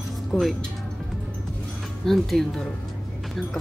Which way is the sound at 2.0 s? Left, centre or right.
Centre.